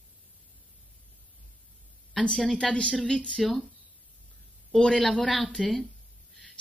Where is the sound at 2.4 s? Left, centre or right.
Left.